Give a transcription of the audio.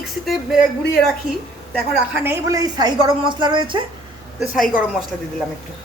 মিক্সিতে গুঁড়িয়ে রাখি, তো এখন রাখা নেই বলে এই শাহি গরম মশলা রয়েছে, তো শাহি গরম মশলা দিয়ে দিলাম একটু।